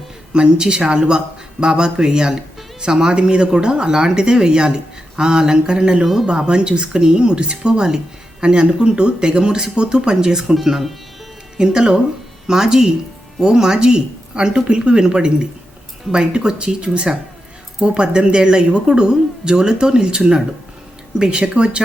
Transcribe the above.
మంచి శాలువా బాబాకు వెయ్యాలి. సమాధి మీద కూడా అలాంటిదే వెయ్యాలి. ఆ అలంకరణలో బాబాను చూసుకుని మురిసిపోవాలి అని అనుకుంటూ తెగ మురిసిపోతూ పనిచేసుకుంటున్నాను. ఇంతలో మాజీ, ఓ మాజీ అంటూ పిలుపు వినపడింది. బయటకొచ్చి చూశాను. ఓ 18 ఏళ్ల యువకుడు జోలతో నిల్చున్నాడు. భిక్షకు వచ్చాడు.